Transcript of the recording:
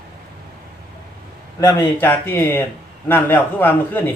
แล้วมีจากที่นั่นแล้วคือว่าเมื่อคืนนี่